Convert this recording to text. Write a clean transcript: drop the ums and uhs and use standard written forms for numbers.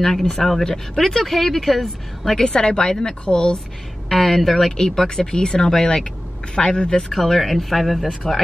Not gonna salvage it, but it's okay because, like I said, I buy them at Kohl's and they're like $8 a piece, and I'll buy like 5 of this color and 5 of this color.